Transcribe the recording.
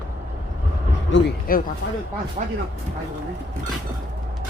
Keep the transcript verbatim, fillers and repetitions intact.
여기 에어 다 빠져, 빠, 빠지나 빠지겠네.